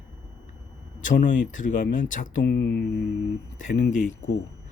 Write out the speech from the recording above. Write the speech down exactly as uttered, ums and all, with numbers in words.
전원이 들어가면 작동되는 게 있고.